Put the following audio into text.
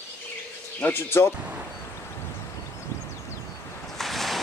Значи цялата.